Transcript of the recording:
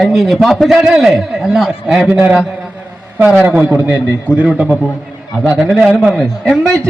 പപ്പു ചേട്ടനല്ലേ? അല്ല. പിന്നെ ആരാ? വേറെ ആരാ കോഴിക്കോട്? കുതിരവട്ടം പപ്പു. അത് അതന്നല്ലേ ഞാനും പറഞ്ഞത്. MIT.